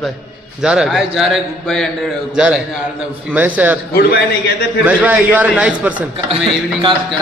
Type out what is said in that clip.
जा रहा है, जा रहा है, good bye and जा रहा है। महेश यार गुड बाय नहीं कहते फिर। महेश भाई, you are a nice person. Evening.